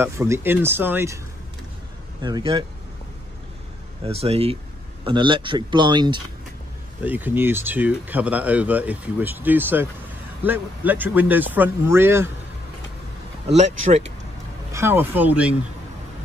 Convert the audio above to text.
From the inside, there we go. There's an electric blind that you can use to cover that over if you wish to do so. Electric windows front and rear, electric power folding